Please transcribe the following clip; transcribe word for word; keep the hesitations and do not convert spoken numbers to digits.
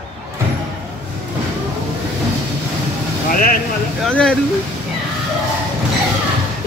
آ جا ایہنوں، آ جا۔ آ جا ایہنوں۔